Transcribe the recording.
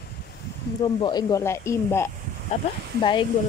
Engko mboke goleki Mbak apa? Mbake golek.